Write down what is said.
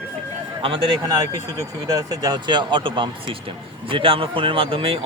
আমাদের এখানে আরেকটি সুযোগ সুবিধা আছে, যা হচ্ছে auto pump system, যেটা আমরা ফোনের মাধ্যমেই।